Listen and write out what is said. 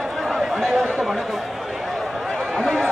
அனைவருக்கும் வணக்கம்.